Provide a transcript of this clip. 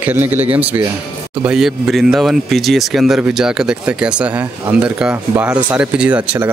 खेलने के लिए गेम्स भी है। तो भाई ये वृंदावन पीजी, इसके अंदर भी जाकर देखते हैं कैसा है अंदर का। बाहर तो सारे पीजी अच्छे लग।